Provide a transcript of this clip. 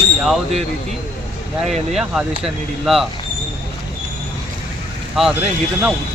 ಯಾವುದೇ ರೀತಿ ನ್ಯಾಯಾಲಯ ಆದೇಶ ನೀಡಿಲ್ಲ. ಆದರೆ ಇದನ್ನು.